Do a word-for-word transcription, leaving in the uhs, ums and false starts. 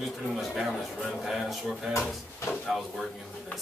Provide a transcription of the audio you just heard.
We was pretty much balanced, run, pass, short pass. I was working.